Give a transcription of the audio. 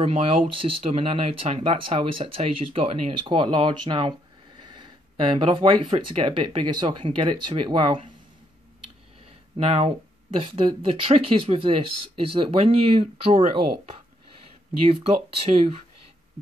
From my old system, a nano tank. That's how this Aiptasia's got in here. It's quite large now, but I've waited for it to get a bit bigger so I can get it to it well. Now, the trick is with this is that when you draw it up, you've got to